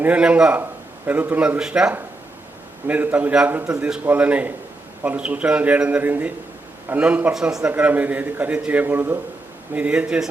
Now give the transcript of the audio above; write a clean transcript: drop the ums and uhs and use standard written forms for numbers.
అన్యోన్యంగా పెరుగుతున్న దృష్ట్యా మీరు తగు జాగ్రత్తలు తీసుకోవాలని పలు సూచనలు చేయడం జరిగింది. అన్నోన్ పర్సన్స్ దగ్గర మీరు ఏది ఖరీదు చేయకూడదు. మీరు ఏది చేసినా.